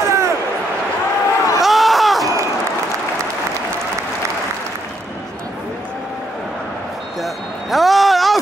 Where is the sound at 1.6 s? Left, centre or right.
Centre.